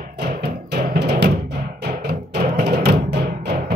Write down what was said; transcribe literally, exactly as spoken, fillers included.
(no speech)